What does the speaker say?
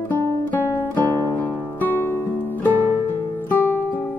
(no speech)